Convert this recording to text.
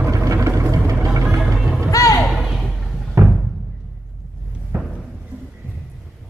Hey!